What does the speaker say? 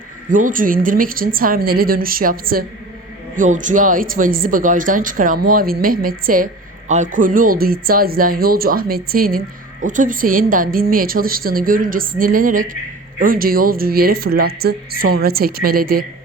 Yolcuyu indirmek için terminale dönüş yaptı. Yolcuya ait valizi bagajdan çıkaran muavin Mehmet T., alkollü olduğu iddia edilen yolcu Ahmet T'nin otobüse yeniden binmeye çalıştığını görünce sinirlenerek önce yolcuyu yere fırlattı, sonra tekmeledi.